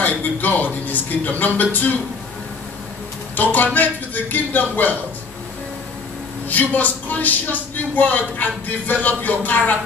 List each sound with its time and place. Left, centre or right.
0.0 s speech: left
3.3 s speech: left
6.5 s speech: left